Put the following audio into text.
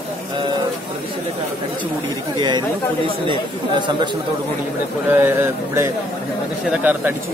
പ്രതിഷേധക്കാർ തടിച്ചുകൂടിയിരിക്കുകയായിരുന്നു. പോലീസിന്റെ സംരക്ഷണത്തോടുകൂടി ഇവിടെ പ്രതിഷേധക്കാർ തടിച്ചു.